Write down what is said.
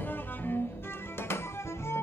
(no speech)